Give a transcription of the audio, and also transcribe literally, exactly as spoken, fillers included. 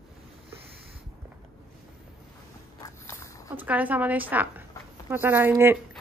お疲れ様でした。また来年。